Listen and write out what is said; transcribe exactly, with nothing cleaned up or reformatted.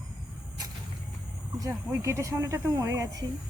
যা, ওই গেটের সামনেটা তো মরে গেছি।